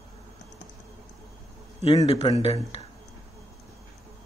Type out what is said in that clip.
Independent.